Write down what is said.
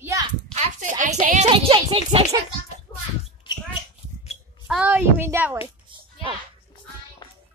Yeah, actually, I am. Take. Oh, you mean that way? Yeah.